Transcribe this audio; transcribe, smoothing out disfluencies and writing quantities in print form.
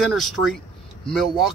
Center Street, Milwaukee.